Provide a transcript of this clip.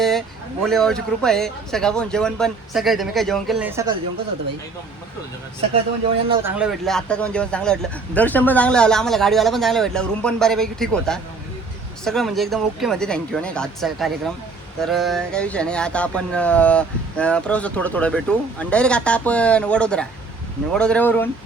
भोले बाबाची कृपा आहे. सकाळपासून जेवण पण, सकाळी तर मी काही जेवण केलं नाही. सकाळचं जेवण कसं होतं भाई? सकाळचं पण जेवण यांना चांगलं भेटलं, आत्ताचं पण जेवण चांगलं भेटलं, दर्शन पण चांगलं आलं आम्हाला, गाडीवाला पण चांगलं भेटलं, रूम पण बऱ्यापैकी ठीक होता. सगळं म्हणजे एकदम ओकेमध्ये. Thank you नाही का आजचा कार्यक्रम. तर काही विषय नाही. आता आपण प्रवासात थोडं थोडं भेटू आणि डायरेक्ट आता आपण वडोदरा आणि वडोदऱ्यावरून.